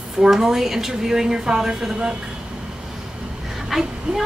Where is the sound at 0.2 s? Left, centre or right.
Centre.